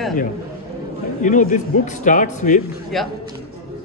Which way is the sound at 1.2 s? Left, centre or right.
Centre.